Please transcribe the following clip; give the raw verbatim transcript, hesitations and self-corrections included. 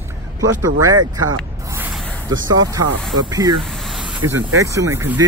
Plus the rag top, the soft top up here is in excellent condition.